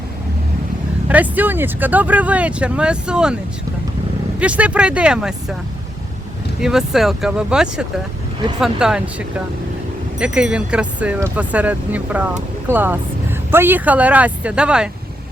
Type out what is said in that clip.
Растюнечка, добрий вечір, моє сонечко. Пішли пройдемося. І веселка, ви бачите, від фонтанчика. Який він красивий посеред Дніпра. Клас. Поїхали, Растя, давай.